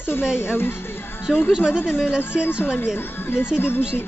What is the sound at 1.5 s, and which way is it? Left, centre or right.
Speech, centre.